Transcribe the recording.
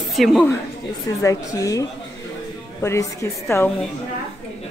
Esses aqui, por isso que estão.